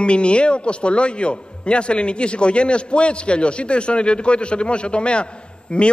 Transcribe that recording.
Μηνιαίο κοστολόγιο μιας ελληνικής οικογένειας που έτσι κι αλλιώς, είτε στον ιδιωτικό είτε στο δημόσιο τομέα,